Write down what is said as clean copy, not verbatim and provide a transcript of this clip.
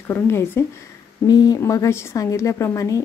करून घ्यायचे. मी मगाशी सांगितल्याप्रमाणे.